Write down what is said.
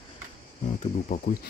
No, to był pokój.